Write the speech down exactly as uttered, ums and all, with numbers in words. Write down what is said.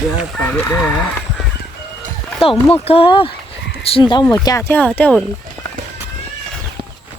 Tổ một cơ xin đâu mà cha theo theo.